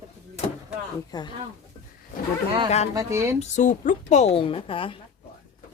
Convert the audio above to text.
นี่ค่ะ มาดูการ มาทิน สูบลูกโป่งนะคะ